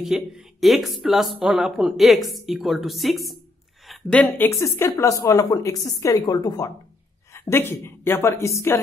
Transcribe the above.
देखिए x plus 1 upon x equal to 6, then x square plus 1 upon x square equal to what। देखिए यहाँ पर square.